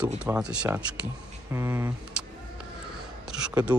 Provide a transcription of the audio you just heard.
Tu dwa tysiaczki. Troszkę